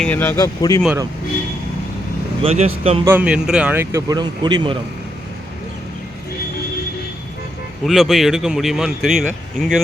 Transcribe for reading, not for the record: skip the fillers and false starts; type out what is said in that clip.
பார்த்தீங்கன்னாக்கா கொடிமரம், துவஜஸ்தம்பம் என்று அழைக்கப்படும் கொடிமரம். உள்ளே போய் எடுக்க முடியுமான்னு தெரியல. இங்கிருந்து.